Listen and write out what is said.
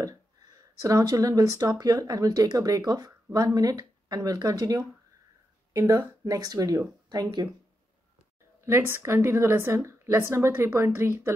So now children, we'll stop here and we'll take a break of 1 minute and we'll continue in the next video. Thank you. Let's continue the lesson. Lesson number 3.3, the